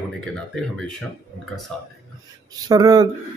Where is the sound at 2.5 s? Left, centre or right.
Centre.